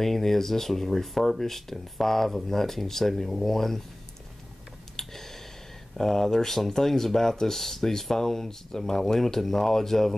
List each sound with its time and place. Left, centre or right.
0.0 s speech: centre
4.9 s a sound: centre
5.9 s speech: centre